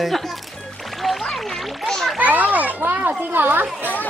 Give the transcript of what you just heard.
โอ้ว้าวจริงเหรอ?